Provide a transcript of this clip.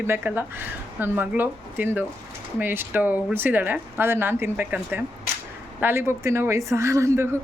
ತಿನ್ನೋಕ್ಕಲ್ಲ. ನನ್ನ ಮಗಳು ತಿಂದು ಎಷ್ಟು ಉಳಿಸಿದಾಳೆ, ಅದನ್ನು ನಾನು ತಿನ್ನಬೇಕಂತೆ. ಲಾಲಿಪಾಪ್ ತಿನ್ನೋ ವಯಸ್ಸು ನಂದು.